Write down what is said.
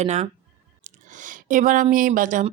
না। এবার আমি এই বাদাম।